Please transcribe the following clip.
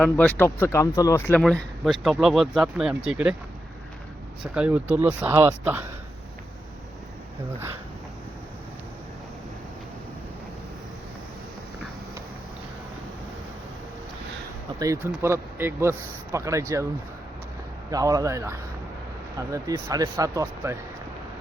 कारण बस स्टॉपचं काम चालू असल्यामुळे बस स्टॉपला बस जात नाही आमच्या इकडे. सकाळी उतरलो 6 वाजता. हे बघा. आता इथून परत एक बस पकडायची अजून गावाला जायला. आता ती 7:30 वाजता आहे.